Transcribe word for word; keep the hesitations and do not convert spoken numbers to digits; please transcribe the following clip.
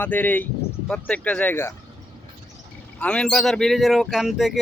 আমাদের এই প্রত্যেকটা জায়গা। আমিনবাজার ব্রিজের ওখান থেকে।